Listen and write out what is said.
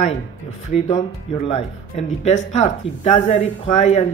Your freedom, your life. And the best part, it doesn't require